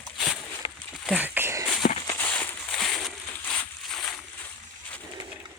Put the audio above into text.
Так.